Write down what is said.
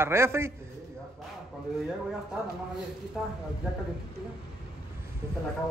Refri. Sí, ya está. Cuando yo llego ya está, nada más ahí aquí está, ya calientito ya. Yo te la acabo.